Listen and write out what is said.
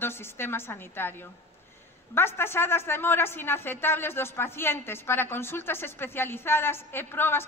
Do sistema sanitario. Basta xa das demoras inaceptables dos pacientes para consultas especializadas e probas.